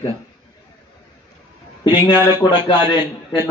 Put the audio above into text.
ഇരിങ്ങാലക്കുടക്കാരൻ എന്ന്.